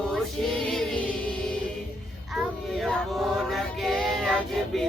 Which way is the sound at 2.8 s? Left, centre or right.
Centre.